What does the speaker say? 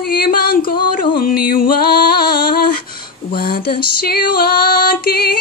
今頃には私はき。